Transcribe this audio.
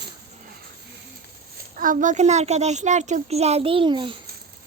Aa, bakın arkadaşlar, çok güzel değil mi?